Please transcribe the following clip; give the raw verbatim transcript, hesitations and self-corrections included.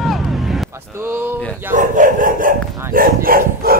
Lepas tu Ya. yang ah, ni anjing.